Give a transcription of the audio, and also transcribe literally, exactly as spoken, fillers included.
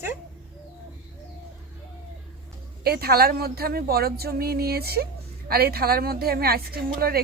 এই থালার মধ্যে আমি বরফ জমিয়ে নিয়েছি, আর এই থালার মধ্যে আমি আইসক্রিমগুলো।